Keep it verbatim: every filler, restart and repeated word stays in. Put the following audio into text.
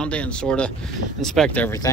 It and sort of inspect everything.